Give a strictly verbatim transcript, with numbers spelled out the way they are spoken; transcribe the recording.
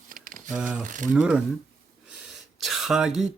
어, 오늘은 차기.